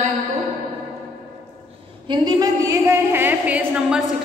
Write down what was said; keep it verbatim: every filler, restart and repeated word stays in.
इनको हिंदी में दिए गए हैं पेज नंबर।